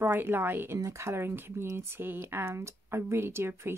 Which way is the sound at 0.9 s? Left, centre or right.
Right.